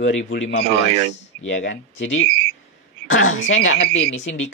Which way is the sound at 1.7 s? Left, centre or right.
Left.